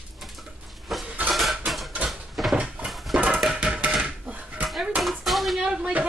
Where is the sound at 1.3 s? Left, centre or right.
Centre.